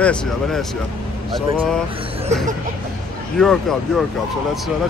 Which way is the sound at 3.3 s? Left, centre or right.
Centre.